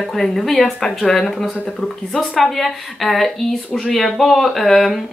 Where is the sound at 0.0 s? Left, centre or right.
Centre.